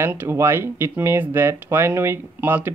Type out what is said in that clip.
And y, it means that when we multiply